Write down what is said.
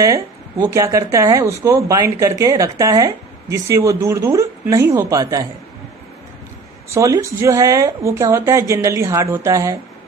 है वो क्या करता है, उसको बाइंड करके रखता है, जिससे वो दूर दूर नहीं हो पाता है। सॉलिड्स जो है वो क्या होता है, जनरली हार्ड होता है।